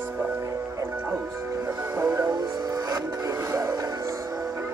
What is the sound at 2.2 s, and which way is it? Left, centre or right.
Speech, right.